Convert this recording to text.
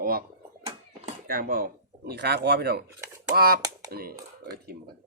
ออก กลางเบานี่ขาคอพี่น้องป๊าบนี่เอาไปทิมกัน